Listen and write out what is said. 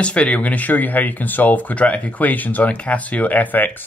In this video I'm going to show you how you can solve quadratic equations on a Casio FX